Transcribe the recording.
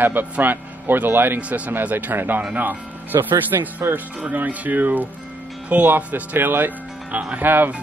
Have up front or the lighting system as I turn it on and off. So first things first, we're going to pull off this taillight. I have